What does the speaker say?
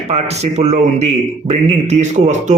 పార్టిసిపుల్లో ఉంది. బ్రింగింగ్ తీసుకువస్తూ.